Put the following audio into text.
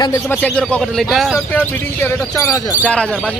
এখানে দেখতে পাচ্ছি একজোড়া ককাটেল, এটা master pair, breeding pair, এটা 4000। 4000। বাকি।